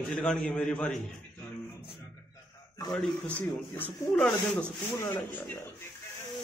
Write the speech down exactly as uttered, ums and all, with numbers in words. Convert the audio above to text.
लगाने की मेरी बारी बड़ी खुशी होती है। स्कूल वाले दिन तो स्कूल वाला यार।